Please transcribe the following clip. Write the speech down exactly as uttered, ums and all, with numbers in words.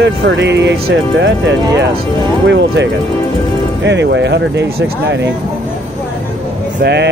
For an eighty-eight cent bet, and yes, we will take it. Anyway, one hundred eighty-six ninety. Thank.